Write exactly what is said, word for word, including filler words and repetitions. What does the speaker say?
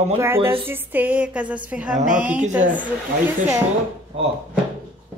Um monte de coisa. Guarda As estecas, as ferramentas, ah, o que quiser. O que Aí quiser. Fechou, ó.